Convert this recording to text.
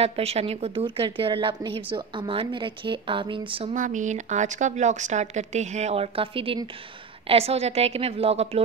परेशानियों को दूर कर दे और अल्लाह अपने हिफ्ज़ अमान में रखे, आमीन सुम्मा आमीन। आज का व्लॉग स्टार्ट करते हैं और काफ़ी दिन ऐसा हो जाता है कि मैं व्लॉग अपलोड।